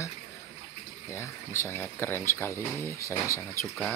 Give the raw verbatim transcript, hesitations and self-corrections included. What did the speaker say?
Ya, ini sangat keren sekali, saya sangat suka.